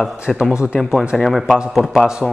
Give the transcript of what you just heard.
Se tomó su tiempo en enseñarme paso por paso.